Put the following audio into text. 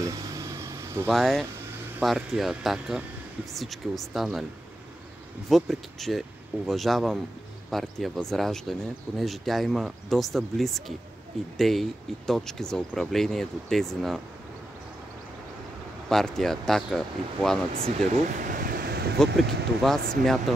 Това е партия Атака и всички останали. Въпреки че уважавам партия Възраждане, понеже тя има доста близки идеи и точки за управление до тези на партия Атака и планът Сидеров, въпреки това смятам,